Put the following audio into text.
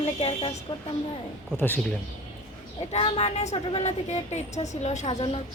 কি আর কাজ করতাম ভাই? কোথায় শিখলেন? এটা মানে ছোটবেলা থেকে একটা ইচ্ছা ছিল সাজানো।